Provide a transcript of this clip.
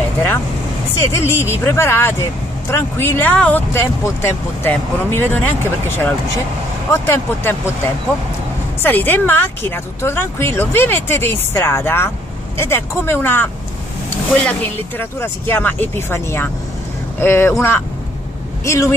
Eccetera. Siete lì, vi preparate, tranquilli, ah, ho tempo, ho tempo, ho tempo, non mi vedo neanche perché c'è la luce, ho tempo, ho tempo, ho tempo. Salite in macchina, tutto tranquillo, vi mettete in strada ed è come quella che in letteratura si chiama epifania, una illuminazione.